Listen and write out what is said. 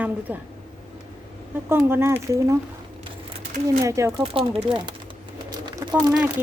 ามดูจ้ะ ข้าวกล้องก็น่าซื้อเนาะ พี่ยายแมวจะเอาข้าวกล้องไปด้วย ข้าวกล้องน่ากิน.